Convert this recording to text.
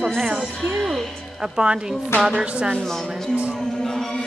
So cute. A bonding father-son moment.